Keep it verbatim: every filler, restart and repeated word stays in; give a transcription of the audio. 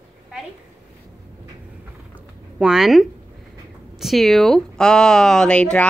Ready? One, two. Oh, they dropped.